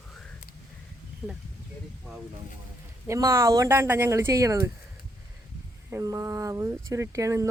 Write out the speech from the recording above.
മാവ് കൊണ്ടാണ്ടാ ഞങ്ങൾ ചെയ്യണത്. മാവ് ചുരുട്ടിയാണ്. ഇന്ന്.